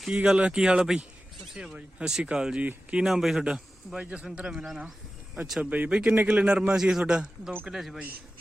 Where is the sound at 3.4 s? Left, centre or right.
Centre.